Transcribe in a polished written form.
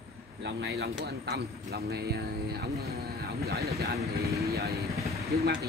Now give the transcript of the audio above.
Lồng này lồng của anh Tâm, lồng này ổng gửi lại cho anh thì giờ trước mắt.